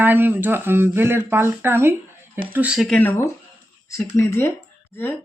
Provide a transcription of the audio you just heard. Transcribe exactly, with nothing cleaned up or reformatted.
আমি বেলের পাল্পটা আমি একটু সেঁকে নেব সেঁকনি দিয়ে। যে।